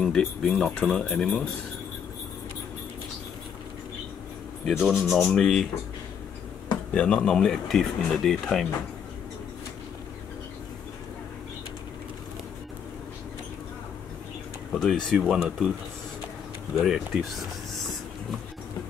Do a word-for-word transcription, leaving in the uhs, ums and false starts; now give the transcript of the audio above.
Being nocturnal animals, they don't normally, they are not normally active in the daytime. Although you see one or two very active.